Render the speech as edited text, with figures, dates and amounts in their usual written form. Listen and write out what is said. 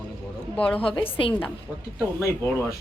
বড় হবে, সেম দাম। প্রত্যেকটা ওড়নাই বড়। আর।